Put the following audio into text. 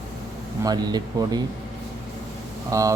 മല്ലിപ്പൊടി.